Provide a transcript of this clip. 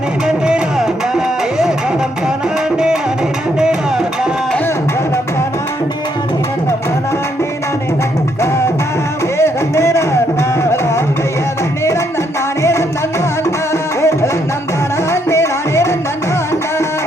நன்னே நானா. தனம் தானே நானே நன்னே நானா. தனம் தானே நானே நன்னம் நானே நானே நன்னா. நன்னே நானா. தன்னே நன்னானே நன்னானா. நன்னம் தானே நானே நன்னானா.